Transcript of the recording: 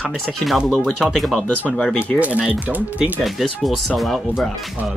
Comment section down below what y'all think about this one right over here, and I don't think that this will sell out over at